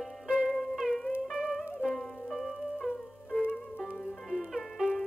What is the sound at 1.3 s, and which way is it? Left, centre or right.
Music, centre.